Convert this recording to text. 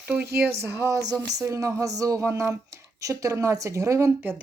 То є з газом, сильно газована, 14 гривень.